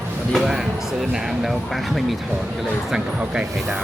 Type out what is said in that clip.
พอดีว่าซื้อน้ำแล้วป้าไม่มีทอนก็เลยสั่งกะเพราไก่ไข่ดาว